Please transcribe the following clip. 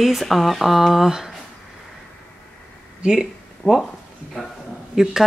These are our... You, what? Yukata.